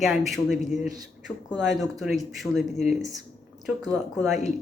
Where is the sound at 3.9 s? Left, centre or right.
Centre.